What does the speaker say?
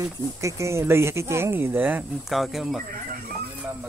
cái ly hay cái chén gì để coi cái mực.